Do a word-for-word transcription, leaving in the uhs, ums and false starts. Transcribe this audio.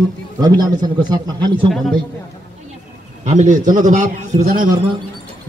रवि लामिछानेको साथमा हामी छौँ भन्दै हामीले जनदबाब सिर्जना गर्न।